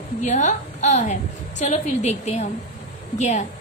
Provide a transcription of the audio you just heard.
यह अ है। चलो फिर देखते हैं हम। यह।